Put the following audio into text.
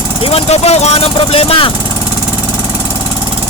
Iwan ko po kung anong problema.